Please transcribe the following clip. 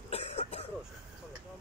Proszę.